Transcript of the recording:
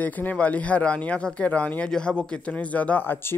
देखने वाली है रानिया का कि रानिया जो है वो कितनी ज़्यादा अच्छी।